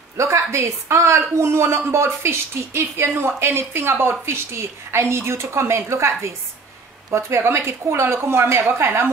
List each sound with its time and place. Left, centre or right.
0.2 s a woman's voice: right